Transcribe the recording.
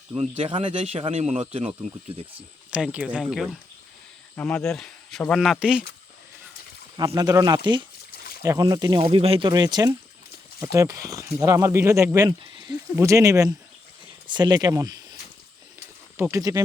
যেমন যেখানে যাই সেখানেই মনে হচ্ছে নতুন কিছু দেখছি। Thank you, thank you. আমাদের সবার নাতি, আপনাদেরও নাতি, এখনও তিনি অবিবাহিত রয়েছেন। অতএব যারা আমার ভিডিও দেখবেন বুঝে নেবেন ছেলে কেমন, প্রকৃতি।